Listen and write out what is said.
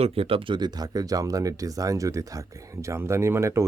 Get up যদি থাকে, জামদানির design যদি থাকে, জামদানি মানে একটা।